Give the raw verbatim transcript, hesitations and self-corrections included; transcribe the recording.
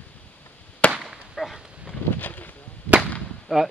Uh,